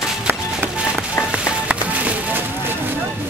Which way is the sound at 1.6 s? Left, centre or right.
Right.